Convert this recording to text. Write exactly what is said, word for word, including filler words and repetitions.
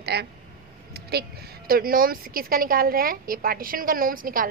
है, ठीक। तो नॉर्म्स किसका निकाल रहे हैं, ये पार्टीशन का नॉर्म्स निकाल।